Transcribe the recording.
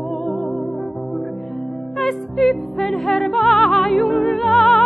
Es hüpfen herbei und.